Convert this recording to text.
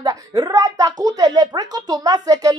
Rata kute le brekutu maseke.